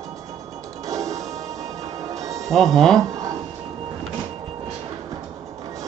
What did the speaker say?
Aha.